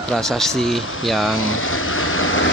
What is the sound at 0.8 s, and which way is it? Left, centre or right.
Speech, left.